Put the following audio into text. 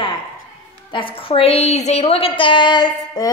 That's crazy. Look at this.